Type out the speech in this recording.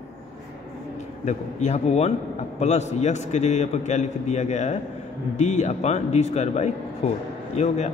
देखो यहाँ पर 1 और प्लस यक्स के जगह यहाँ पर क्या लिख दिया गया है, d upon d square by 4, ये हो गया।